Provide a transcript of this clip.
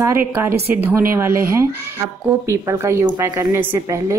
सारे कार्य सिद्ध होने वाले हैं। आपको पीपल का ये उपाय करने से पहले।